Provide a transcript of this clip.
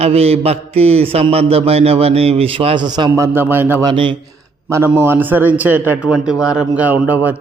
అవి భక్తి సంబంధమైనవని, విశ్వాస సంబంధమైనవని మనము అనుసరించేటటువంటి వారంగా ఉండవచ్చు.